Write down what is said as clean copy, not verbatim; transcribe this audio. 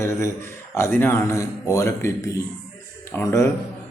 അതിനാണ് ഓലപ്പീപ്പി. അതുകൊണ്ട്.